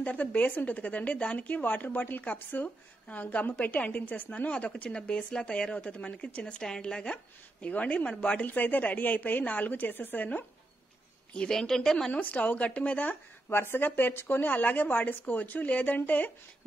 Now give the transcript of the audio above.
తర్వాత బేస్ ఉంటుంది కదండి, దానికి water bottle cups గమ్ము పెట్టి అంటించేస్తున్నాను. అదొక చిన్న బేస్ లా తయారవుతుంది మనకి, చిన్న స్టాండ్ లాగా. ఇగోండి మన బాటిల్స్ అయితే రెడీ అయిపోయి 4 చేసేసాను. ఇవేంటంటే మనం స్టవ్ గట్టు మీద వరుసగా పేర్చుకొని అలాగే వాడేసుకోవచ్చు, లేదంటే.